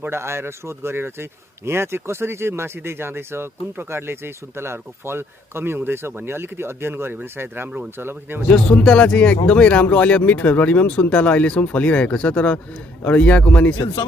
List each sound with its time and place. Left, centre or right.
0.0 s speech: right
8.5 s speech: centre